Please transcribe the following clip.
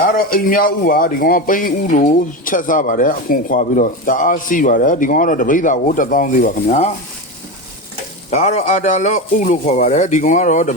ဒါတော့အိမ်မြောက်ဥပါ။ဒီကောင်ကပိန်းဥလိုချက်စားပါတယ်အခွန်ခွာပြီးတော့တအားစီးပါတယ်ဒီကောင်ကတော့တပိဿာကို1000ဈေးပါခင်ဗျာ။ဒါကတော့အာတာလောဥလို့ခေါ်ပါတယ်ဒီကောင်ကတော့။